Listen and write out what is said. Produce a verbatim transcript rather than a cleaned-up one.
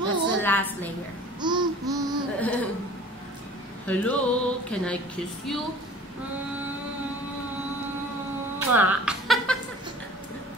That's the last layer. Mm-hmm. Hello, can I kiss you? Mwah.